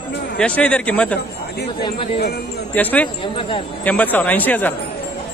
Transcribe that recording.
ಎಷ್ಟು ಹೇಳಿದಾರೆ ಕಿಮ್ಮತ್ತು? ಎಷ್ಟು ರೀ? 80,000, 80,000.